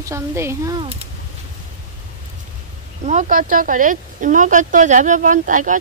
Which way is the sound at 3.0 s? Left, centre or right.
Right.